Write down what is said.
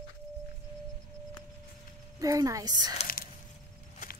Very nice.